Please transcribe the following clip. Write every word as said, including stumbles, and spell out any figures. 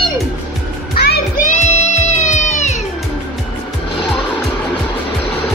I win!